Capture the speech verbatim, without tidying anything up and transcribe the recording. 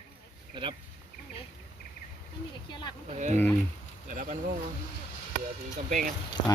ระดับ อืม ระดับอันก็ เดี๋ยวที่กำแพงอ่ะ